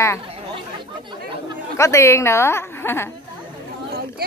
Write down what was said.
Có tiền nữa.